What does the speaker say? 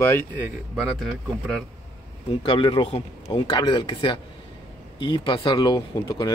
Van a tener que comprar un cable rojo o un cable del que sea y pasarlo junto con el